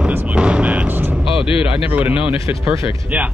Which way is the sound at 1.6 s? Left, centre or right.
Right.